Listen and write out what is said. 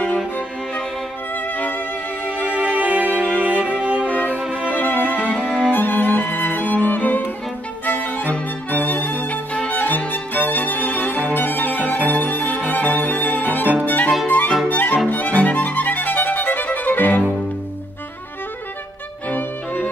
(no speech)